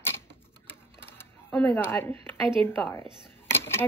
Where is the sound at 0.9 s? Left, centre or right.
Centre.